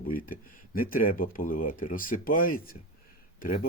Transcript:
Не треба поливати. Розсипається, треба.